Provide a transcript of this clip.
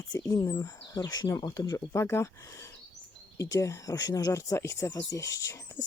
Innym roślinom o tym, że uwaga, idzie roślinożerca i chce was zjeść. To jest